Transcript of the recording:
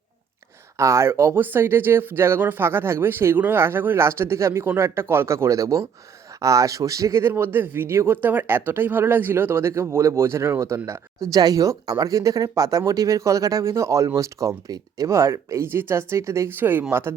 আর অপর সাইডে যে জায়গাগুলো ফাঁকা থাকবে সেইগুলো আশা করি লাস্টের দিকে আমি কোনো একটা কলকা করে দেবো। আর সর্ষে ক্ষেতের মধ্যে ভিডিও করতে আমার এতটাই ভালো লাগছিল তোমাদেরকে বলে বোঝানোর মতন না। তো যাই হোক, আমার কিন্তু এখানে পাতা মোটিভের কলকাটা কিন্তু অলমোস্ট কমপ্লিট। এবার এই যে চার সাইডটা দেখছো, এই মাথার।